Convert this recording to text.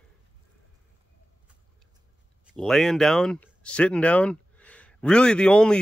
Laying down, sitting down. Really, the only